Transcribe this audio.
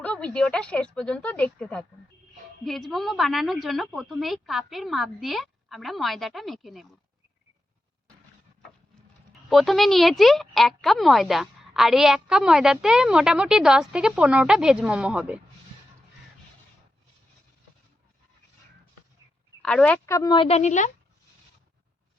পুরো ভিডিওটা শেষ পর্যন্ত দেখতে থাকুন। ভেজ মোমো বানানোর জন্য প্রথমে এই কাপের মাপ দিয়ে আমরা ময়দাটা মেখে নেব। প্রথমে নিয়েছি 1 কাপ ময়দা, আর এই 1 কাপ ময়দাতে মোটামুটি 10 থেকে 15টা ভেজ মোমো হবে। আরও 1 কাপ ময়দা নিলাম।